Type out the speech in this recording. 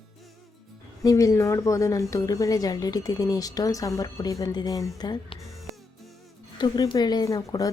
ನೀವು ಇಲ್ಲಿ ನೋಡ್ಬೋದು, ನಾನು ತೊಗರಿಬೇಳೆ ಜರಡಿ ಹಿಡಿತಿದ್ದೀನಿ, ಎಷ್ಟೊಂದು ಸಾಂಬಾರು ಪುಡಿ ಬಂದಿದೆ ಅಂತ. ತೊಗರಿಬೇಳೆ ನಾವು ಕೊಡೋದು.